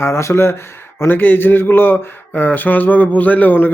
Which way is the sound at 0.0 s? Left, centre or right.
Left.